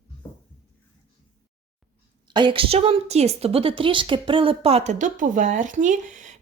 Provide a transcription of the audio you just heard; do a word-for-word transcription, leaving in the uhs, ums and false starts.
А якщо вам тісто буде трішки прилипати до поверхні,